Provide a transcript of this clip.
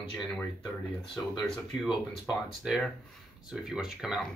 January 30th. So there's a few open spots there. So if you wish to come out and